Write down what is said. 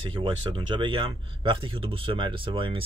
که وایساد اونجا بگم. وقتی که اتوبوس به مدرسه وای.